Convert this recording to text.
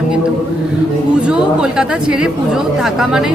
কিন্তু পুজো কলকাতা ছেড়ে পুজো থাকা মানে।